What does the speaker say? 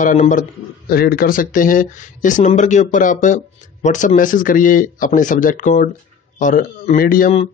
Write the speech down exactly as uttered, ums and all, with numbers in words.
Number read कर सकते हैं। इस नंबर के ऊपर आप व्हाट्सएप मैसेज करिए अपने सब्जेक्ट कोड और मीडियम।